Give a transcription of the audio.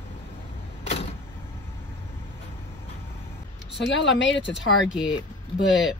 So y'all, I made it to Target, but